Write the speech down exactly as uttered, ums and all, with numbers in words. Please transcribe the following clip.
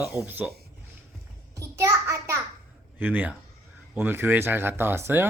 없어. 기대하다. 윤희야, 오늘 교회 잘 갔다 왔어요?